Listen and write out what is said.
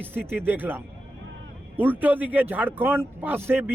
স্থিতি দেখলাম। উল্টো দিকে ঝাড়খণ্ড, পাশে।